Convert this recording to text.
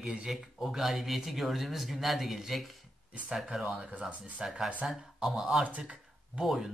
Gelecek. O galibiyeti gördüğümüz günler de gelecek. İster Caruana kazansın, ister Carlsen, ama artık bu oyun.